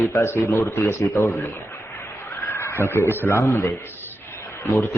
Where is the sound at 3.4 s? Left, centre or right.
Left.